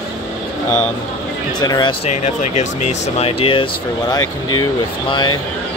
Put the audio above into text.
It's interesting, definitely gives me some ideas for what I can do with my